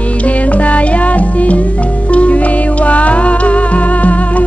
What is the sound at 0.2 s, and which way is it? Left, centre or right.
Music, left.